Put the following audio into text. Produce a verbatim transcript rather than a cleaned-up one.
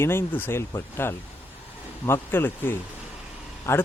இணைந்து செயல்பட்டால் மக்களுக்கு.